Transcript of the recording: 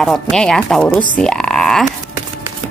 Tarotnya ya, Taurus ya.